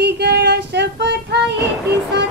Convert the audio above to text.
गणेश पथा यति।